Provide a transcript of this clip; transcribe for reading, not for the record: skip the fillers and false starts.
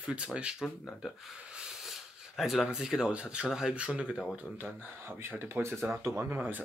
Gefühlt 2 Stunden, Alter. Nein, so lange hat es nicht gedauert. Es hat schon eine halbe Stunde gedauert. Und dann habe ich halt den Polz jetzt danach dumm angemacht.